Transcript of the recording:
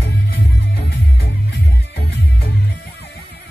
(no speech)